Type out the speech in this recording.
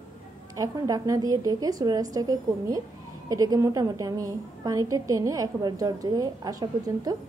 এখন ঢাকনা দিয়ে ডেকে চুলার আঁচটাকে কমিয়ে এটাকে মোটামুটি আমি পানিটা টেনে একেবারে জর্জরে আসা পর্যন্ত।